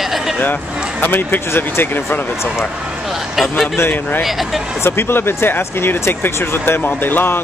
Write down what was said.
Yeah. How many pictures have you taken in front of it so far? A lot. A million, right? Yeah. So people have been asking you to take pictures with them all day long.